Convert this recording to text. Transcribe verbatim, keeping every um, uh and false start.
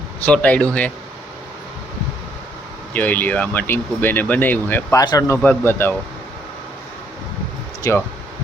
સોટાડ્યું છે. જોઈ લ્યો, આમાં ટિંકુબેને બનાવ્યું છે. પાછળનો ભાગ બતાવો. જો.